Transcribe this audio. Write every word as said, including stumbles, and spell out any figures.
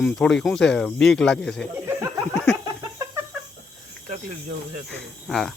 થોડી શું છે, બીક લાગે છે. તકલીફ જેવું છે થોડું. હા.